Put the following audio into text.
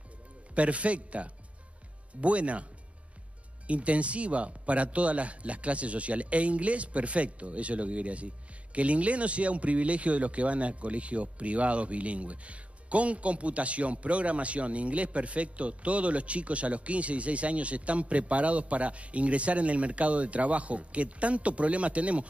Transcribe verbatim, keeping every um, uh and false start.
perfecta, buena, intensiva para todas las, las clases sociales. E inglés perfecto, eso es lo que quería decir. Que el inglés no sea un privilegio de los que van a colegios privados bilingües. Con computación, programación, inglés perfecto, todos los chicos a los quince, dieciséis años están preparados para ingresar en el mercado de trabajo, que tantos problemas tenemos.